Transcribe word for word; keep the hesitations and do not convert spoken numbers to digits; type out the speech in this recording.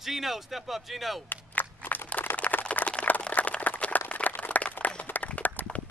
Gino, step up, Gino.